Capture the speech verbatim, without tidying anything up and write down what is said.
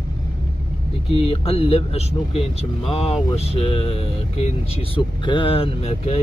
اللي كيقلب اشنو كاين تما، واش كاين شي سكان ما كاين.